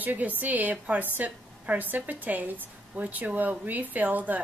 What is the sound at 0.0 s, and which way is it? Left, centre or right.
A woman's voice, right.